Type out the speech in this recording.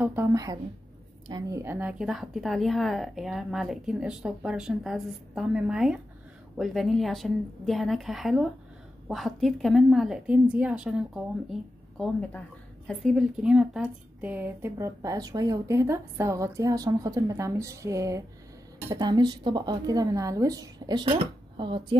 وطعم حلو. يعني أنا كده حطيت عليها يعني معلقتين قشطه كبار عشان تعزز الطعم معايا، والفانيليا عشان تديها نكهة حلوة، وحطيت كمان معلقتين دي عشان القوام إيه القوام بتاعها. هسيب الكريمة بتاعتي تبرد بقى شوية وتهدى، بس هغطيها عشان خاطر ما تعملش طبقه كده من على الوش قشرة. هغطيها.